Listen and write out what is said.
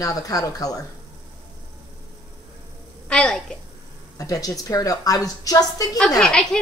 Avocado color. I like it. I bet you it's peridot. I was just thinking that.